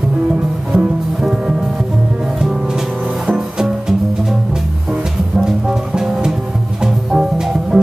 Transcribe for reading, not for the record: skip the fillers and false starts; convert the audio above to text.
(no speech)